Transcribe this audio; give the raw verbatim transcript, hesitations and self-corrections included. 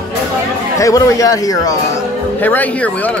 Hey, what do we got here? Uh, hey, right here, we ought to.